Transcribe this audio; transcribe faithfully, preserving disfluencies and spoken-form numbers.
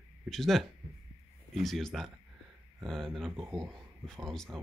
which is there. Easy as that. Uh, and then I've got all the files that I